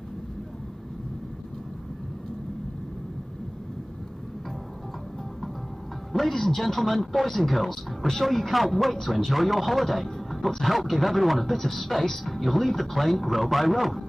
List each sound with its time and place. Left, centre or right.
6.1 s speech: centre